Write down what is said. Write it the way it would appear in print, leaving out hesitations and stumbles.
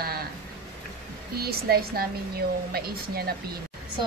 I-slice namin yung mais niya na pino. So,